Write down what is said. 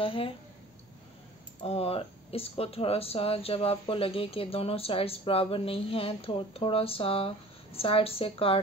है। और इसको थोड़ा सा जब आपको लगे कि दोनों साइड्स बराबर नहीं हैं, थोड़ा सा साइड से काट।